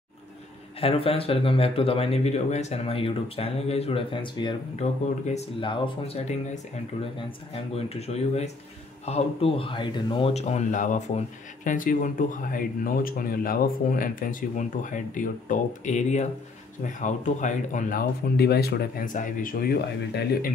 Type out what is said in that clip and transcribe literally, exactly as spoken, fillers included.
Hello friends, welcome back to the my new video guys and my YouTube channel guys. Today friends we are going to talk about guys Lava phone setting guys, and today friends I am going to show you guys how to hide notch on Lava phone. Friends, you want to hide notch on your Lava phone, and friends you want to hide your top area. So how to hide on Lava phone device, today friends I will show you, I will tell you in.